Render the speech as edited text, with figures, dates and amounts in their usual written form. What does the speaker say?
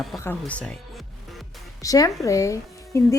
Napakahusay. Siyempre, hindi